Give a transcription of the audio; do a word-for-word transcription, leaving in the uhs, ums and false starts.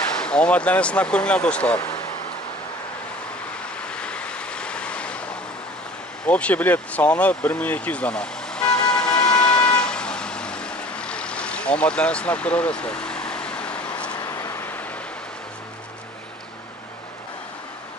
Omadlarni sinab ko'ringlar do'stlar. Общий bilet soni bir ming ikki yuz dona. Omadlarni sinab ko'raverasizlar.